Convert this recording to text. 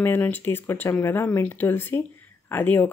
మీద నుంచి తీసుకొచ్చాం కదా మింట్ తులసి, అది ఒక.